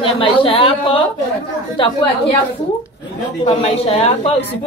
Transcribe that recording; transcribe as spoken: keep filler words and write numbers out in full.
Maisha yako utakuwa careful kwa maisha yako. Usiku.